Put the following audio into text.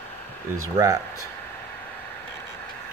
is wrapped.